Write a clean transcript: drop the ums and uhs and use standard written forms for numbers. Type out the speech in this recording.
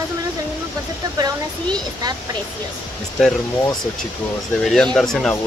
Más o menos el mismo concepto, pero aún así está precioso. Está hermoso, chicos. Deberían darse una